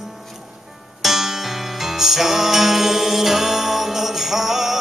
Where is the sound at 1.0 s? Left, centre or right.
Centre.